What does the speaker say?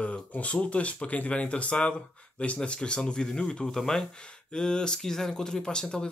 Consultas, para quem estiver interessado, deixo na descrição do vídeo no YouTube também. Se quiserem contribuir para a sustentabilidade.